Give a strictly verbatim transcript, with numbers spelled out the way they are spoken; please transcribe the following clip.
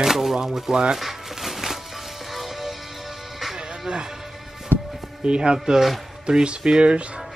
Can't go wrong with black. And here you have the three spheres.